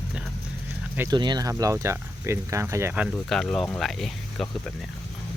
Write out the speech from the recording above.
นะครับ ไอ้ตัวนี้นะครับเราจะเป็นการขยายพันธุ์โดยการลองไหลก็คือแบบเนี้ย